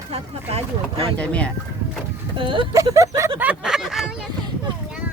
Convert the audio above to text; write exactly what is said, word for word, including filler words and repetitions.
ถ้าถ้าป้าอยู่ ไม่มั่นใจแม่ เออ